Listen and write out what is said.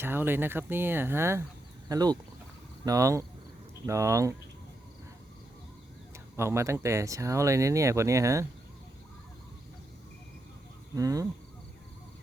เช้าเลยนะครับเนี่ยฮะฮะลูก น้อง น้อง ออกมาตั้งแต่เช้าเลยนะเนี่ยคนเนี้ยฮะ อืม